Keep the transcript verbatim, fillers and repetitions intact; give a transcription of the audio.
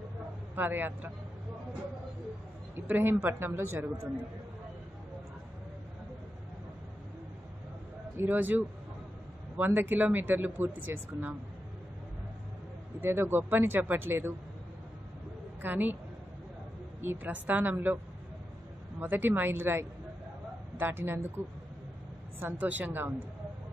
పాదయాత్ర ఇబ్రహీంపట్నంలో జరుగుతుంది. ఈరోజు వంద కిలోమీటర్లు పూర్తి చేసుకున్నాం. ఇదేదో గొప్పని చెప్పట్లేదు, కానీ ఈ ప్రస్థానంలో మొదటి మైలురాయి దాటినందుకు సంతోషంగా ఉంది.